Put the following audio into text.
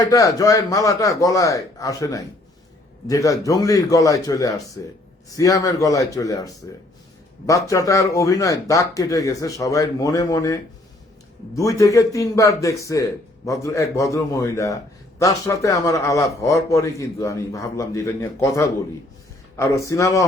এটা জয়ের মালাটা গলায় আসে নাই, যেটা জঙ্গলির গলায় চলে আসছে, সিয়ামের গলায় চলে আসছে। বাচ্চাটার অভিনয় দাগ কেটে গেছে সবাই মনে মনে। 2 থেকে 3 বার দেখছে এক ভদ্র মহিলা, তার সাথে আমার আলাপ হওয়ার পরে কিন্তু আমি ভাবলাম যে এটা নিয়ে কথা বলি। আর সিনেমা।